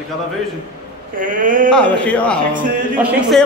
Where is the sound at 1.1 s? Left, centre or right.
Right.